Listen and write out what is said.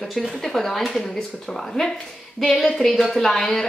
Ce le ho tutte qua davanti e non riesco a trovarle, del Tridot Liner.